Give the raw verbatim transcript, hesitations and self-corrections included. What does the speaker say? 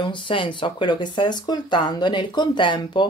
Un senso a quello che stai ascoltando e nel contempo.